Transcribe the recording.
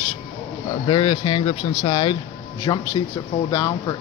Various hand grips inside, jump seats that fold down for